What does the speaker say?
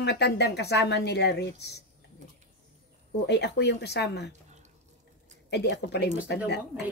Matandang kasama nila Ritz. O ay ako yung kasama. Eh di ako pala yung matanda.